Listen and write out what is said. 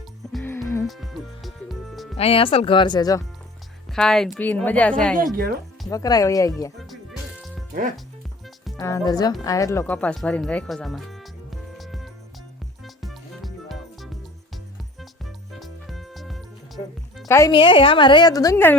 અહીંયા અસલ ઘર છે જો, ખાઈને પીને મજા છે અહીંયા. બકરા વૈયા ગયા. આ અંદર જો, આ એટલો કપાસ ભરીને રાખ્યો છે આમાં. કાંઈ એ આમાં રહ્યા તો દુનિયા.